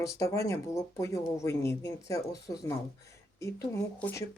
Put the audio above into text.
Розставання було по його вині, він це осознав. І тому хоче.